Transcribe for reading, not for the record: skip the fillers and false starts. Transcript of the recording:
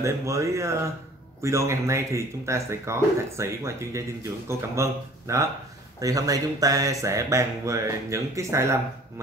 Đến với video ngày hôm nay thì chúng ta sẽ có thạc sĩ và chuyên gia dinh dưỡng cô Cẩm Vân. Đó. Thì hôm nay chúng ta sẽ bàn về những cái sai lầm.